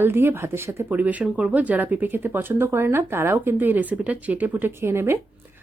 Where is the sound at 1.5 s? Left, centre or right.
Right.